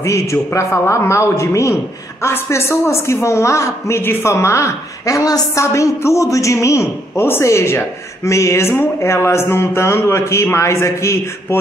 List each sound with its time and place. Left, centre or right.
0.0 s a woman's voice: left